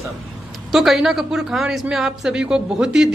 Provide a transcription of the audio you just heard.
तो करीना कपूर खान इसमें आप सभी को बहुत ही।